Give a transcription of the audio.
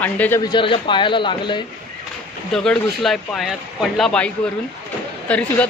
अंड्याच्या बिचाराच्या पायाला लागलंय, दगड घुसलाय पायात, पडला बाईकवरून, तरी सुद्धा.